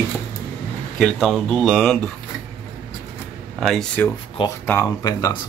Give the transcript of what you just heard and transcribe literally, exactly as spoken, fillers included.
Que ele tá ondulando. Aí se eu cortar um pedaço.